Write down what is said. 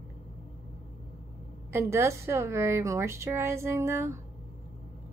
It does feel very moisturizing though.